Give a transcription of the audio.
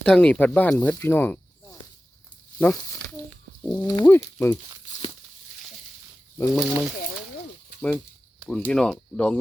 ทางนี้ผัดบ้านเหมือดพี่น้อง เนาะ อุ้ยมึง มึงมึงมึง มึงปุ่นพี่น้องดอก